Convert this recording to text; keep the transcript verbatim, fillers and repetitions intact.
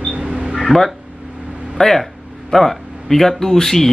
But, ah yeah, tama. We got to see.